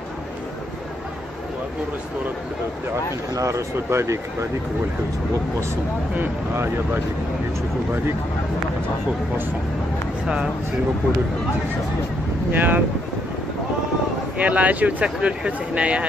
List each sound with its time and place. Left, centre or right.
3.3 s speech: right
6.1 s speech: right
10.2 s speech: centre
12.5 s speech: right
14.4 s speech: right